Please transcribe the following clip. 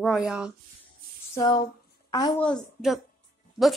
Royale. So I was just looking.